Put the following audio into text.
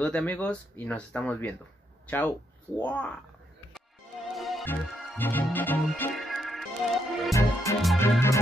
Amigos, y nos estamos viendo. Chao.